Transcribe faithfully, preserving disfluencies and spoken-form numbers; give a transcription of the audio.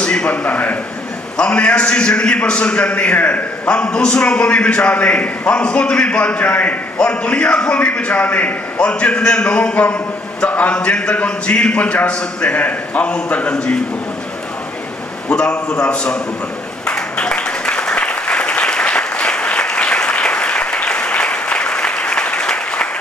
बनना है, हमने ऐसी जिंदगी बसर करनी है, हम दूसरों को भी बचा लें, हम खुद भी बच जाएं और दुनिया को भी बचा लें, और जितने लोगों को हम जिन तक इंजील पहुंचा सकते हैं हम उन तक इंजील को पहुंचाएं। खुदा खुदा आप सबको बरकत।